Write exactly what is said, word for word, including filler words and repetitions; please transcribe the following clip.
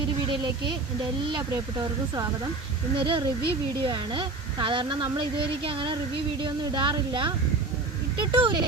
ഒരു വീഡിയോയിലേക്ക് എന്റെ എല്ലാ പ്രിയപ്പെട്ടവർക്കും സ്വാഗതം. ഇന്നൊരു റിവ്യൂ വീഡിയോ ആണ്. സാധാരണ നമ്മൾ ഇതുവരെയ്ക്കും അങ്ങനെ റിവ്യൂ വീഡിയോ ഒന്നും ഇടാറില്ല, ഇട്ടിട്ടുമില്ല.